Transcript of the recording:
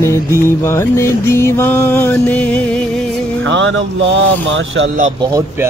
दीवाने दीवाने। सुभान अल्लाह, माशाअल्लाह, बहुत प्यारा।